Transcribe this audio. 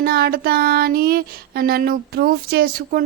ఆడతా అని నన్ను ప్రూఫ్ చేసుకుంటా.